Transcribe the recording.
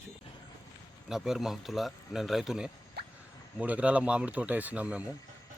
నా పేరు మహమ్మదుల్లా, నేను రైతుని. 3 ఎకరాల మామిడి తోట వేసినాం మేము.